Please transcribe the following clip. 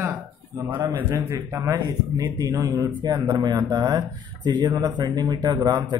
जो हमारा measuring system है इन्हीं तीनों यूनिट्स के अंदर में आता है। CGS मतलब सेंटीमीटर, ग्राम।